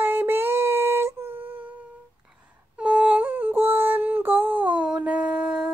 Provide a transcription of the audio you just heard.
Biết muốn quên cô nàng.